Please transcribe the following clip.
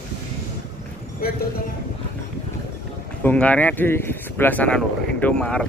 Bongkarnya di sebelah sana lur, Indomaret.